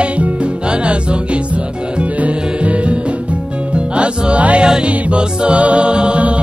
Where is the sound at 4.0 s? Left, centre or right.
Right.